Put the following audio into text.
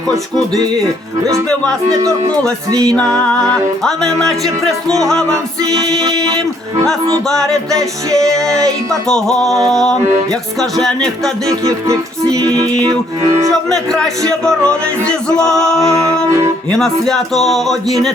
Хоч куди, лиш би вас не торкнулась війна, а ми наче прислуга вам всім, нас ударите ще й батогом, як скажених та диких тих псів, щоб ми краще боролись зі злом, і на свято одіне.